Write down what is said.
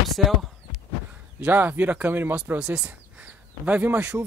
O céu. Já viro a câmera e mostro pra vocês. Vai vir uma chuva.